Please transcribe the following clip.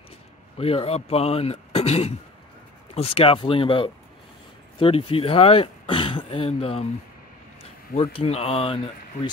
We are up on the scaffolding about 30 feet high and working on